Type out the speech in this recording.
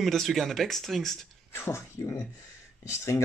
Dass du gerne Becks trinkst. Oh, Junge, ich trinke.